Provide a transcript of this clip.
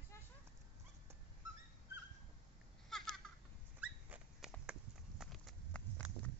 আসো।